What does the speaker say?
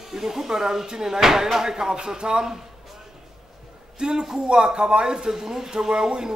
Idinku baraarujinaynaa inaa Ilaahay ka cabsataan. Dilku waa kabaa'irta dunuubta waaweyn.